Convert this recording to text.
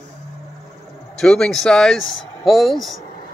Tubing size holes.